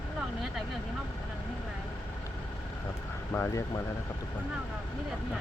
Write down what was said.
นอกเหนือจากเรื่องที่เฮาอันนั้นให้ไร ครับ มาเรียกมาแล้วนะครับทุกคน คนเฮาก็มีแต่เนี่ย